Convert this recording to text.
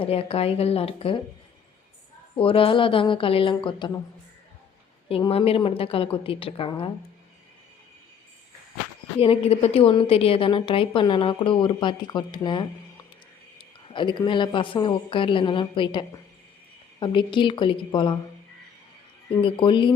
நிறையா காய்கள்லாம் இருக்குது. ஒரு ஆளாக தாங்க களையெல்லாம் கொத்தணும். எங்கள் மாமியார் மட்டும் தான் களை கொத்திகிட்ருக்காங்க. எனக்கு இதை பற்றி ஒன்றும் தெரியாது. ஆனால் ட்ரை பண்ணேன். நான் கூட ஒரு பாத்தி கொத்தினேன். அதுக்கு மேலே பசங்க உட்காரல, நல்லா போயிட்டேன். அப்படியே கீழ்கொல்லிக்கு போகலாம். இங்கே கொல்லின்னு.